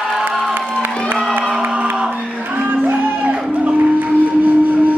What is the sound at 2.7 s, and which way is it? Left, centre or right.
Music, right.